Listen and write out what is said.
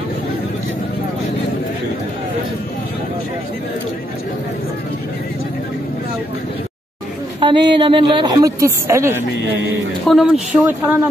امين امين، الله يرحمه ويتسع عليه. امين. تكونوا من الشويت رانا.